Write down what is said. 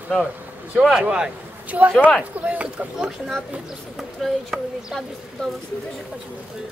Добре. Чувай! Чувай! Чувай! Вигрудка плохи, напої присутні троє чоловік. Табір сподобався, дуже хочемо.